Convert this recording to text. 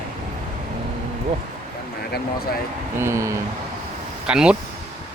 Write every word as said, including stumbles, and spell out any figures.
อืมโอ้ กันหมากันมอไซค์ อืมกันมุด